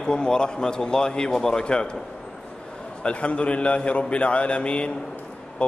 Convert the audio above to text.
Wa rahmatullahi wa barakatuh. Alhamdulillahi Rabbil Alameen.